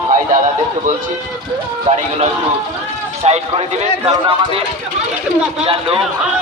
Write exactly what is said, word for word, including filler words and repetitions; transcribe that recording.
ভাই দাদাদেরকে বলছি, গাড়িগুলো একটু সাইড করে দিবেন, কারণ আমাদের যা লোক।